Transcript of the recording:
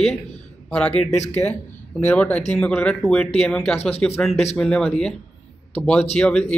ये और आगे डिस्क है, तो near about I think मेरे को लग रहा है 280 mm के आसपास की फ्रंट डिस्क मिलने वाली है, तो बहुत अच्छी है। और विद।